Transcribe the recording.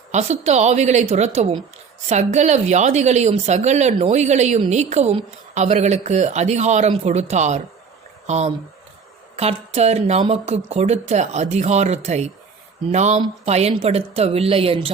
அசுத்த ஆவிகளை துரத்தவும் சகல வியாதிகளையும் சகல நோய்களையும் நீக்கவும் அவர்களுக்கு அதிகாரம் கொடுத்தார். ஆம், கர்த்தர் நமக்கு கொடுத்த அதிகாரத்தை நாம் பயன்படுத்தவில்லை என்றால்.